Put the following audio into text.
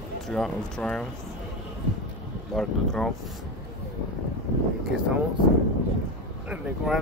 Of Triumph, l'Arc de Triomphe. Aquí estamos en the Grand.